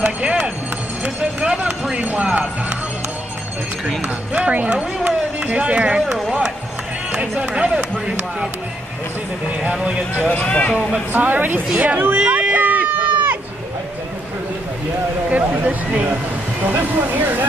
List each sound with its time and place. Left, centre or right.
0.0 s music: right
1.4 s run: centre
2.1 s speech: right
4.3 s speech: right
9.6 s speech: right
10.4 s a man's voice: left
11.1 s speech: right
12.3 s a sound: right
15.2 s speech: right